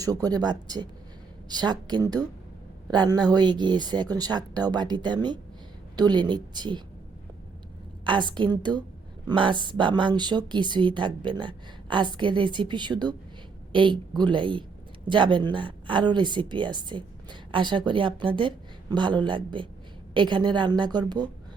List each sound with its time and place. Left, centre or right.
0.0 s a woman's voice: centre
8.0 s a woman's voice: centre